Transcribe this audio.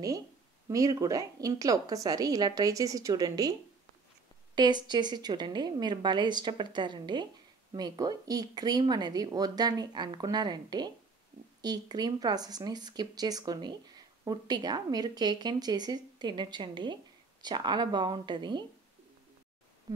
మీరు కూడా ఇంట్లో ఒక్కసారి ఇలా ట్రై చేసి చూడండి, టేస్ట్ చేసి చూడండి, మీరు భలే ఇష్టపడతారండి. మీకు ఈ క్రీమ్ అనేది వద్దని అనుకున్నారంటే ఈ క్రీమ్ ప్రాసెస్ని స్కిప్ చేసుకొని ఉట్టిగా మీరు కేక్ చేసి తినొచ్చండి, చాలా బాగుంటుంది.